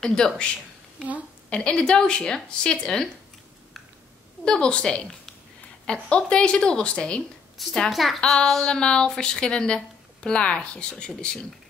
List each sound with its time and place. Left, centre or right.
0.0 s speech: centre
1.5 s speech: centre
4.5 s speech: centre
7.6 s speech: centre